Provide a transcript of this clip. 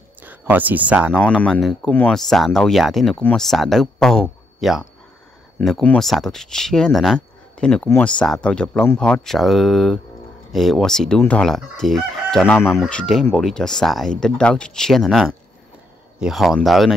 Họ xì xả nó mà nữ cũng mua xả đau giả thì nữ cũng mua xả đỡ bầu dạ, nữ cũng mua xả tàu chiến rồi nè, thế nữ cũng mua xả tàu chụp lông phó trở ê ô xì đun thôi là thì cho nó mà một chỉ đến bộ đi cho xả đất đau chiến rồi nè. Thì hòn đỡ.